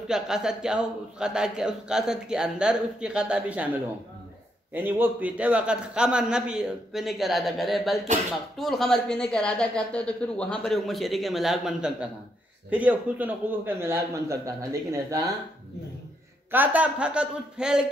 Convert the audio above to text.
उसका कसद क्या हो, उस कसद के अंदर उसकी क़ता भी शामिल हो, यानी वो पीते वक्त खमर न पीने का इरादा करे बल्कि मक़तूल खमर पीने का इरादा करते तो फिर वहाँ पर हुक्म शरीय के मिलाक बन सकता था, फिर ये हुस्न क़ुबूह का मिलाक बन सकता था। लेकिन ऐसा नहीं, क़ता फ़क़त उस फ़ेल।